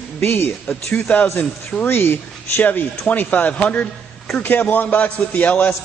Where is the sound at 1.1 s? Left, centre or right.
Left.